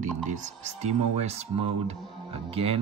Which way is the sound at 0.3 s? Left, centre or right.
Centre.